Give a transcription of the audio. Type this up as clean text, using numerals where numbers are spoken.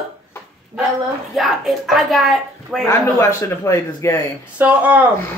Yellow. Yeah, and I got rainbow. I knew I shouldn't have played this game. So,